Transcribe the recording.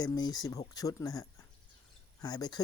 มี 16 ชุดนะฮะ หายไปครึ่ง